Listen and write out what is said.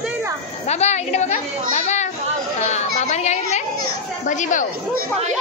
बाबा इकडे बघा बाबा. हा, बाबांनी काय घेतलंय? भजी पाव.